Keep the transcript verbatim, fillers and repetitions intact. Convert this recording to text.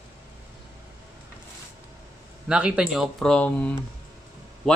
Nakita nyo from